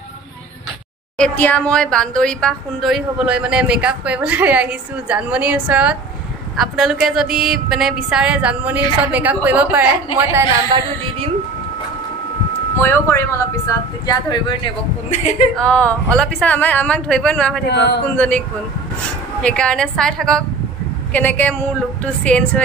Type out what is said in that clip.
এতিয়া মই বান্দৰীৰ পৰা সুন্দৰী হ'বলৈ মানে মেকআপ কৰিবলৈ আহিছোঁ জানমণিৰ ওচৰত। আপোনালোকে যদি মানে বিচাৰে, জানমণিৰ ওচৰত মেকআপ কৰিব পাৰে। মই তাইৰ নাম্বাৰটো দি দিম। ময়ো কৰিম অলপ পিছত, তেতিয়া ধৰিবই নোৱাৰিব কোন। অঁ, অলপ পিছত আমাক ধৰিবই নোৱাৰা হৈ থাকিব কোনজনী কোন। সেইকাৰণে চাই থাকক কেনেকৈ মোৰ লুকটো চেঞ্জ হৈ।